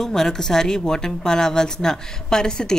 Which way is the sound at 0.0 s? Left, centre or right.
Centre.